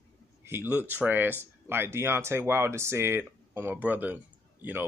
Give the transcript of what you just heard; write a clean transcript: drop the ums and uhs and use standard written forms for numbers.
He looked trash. Like Deontay Wilder said on my brother, you know,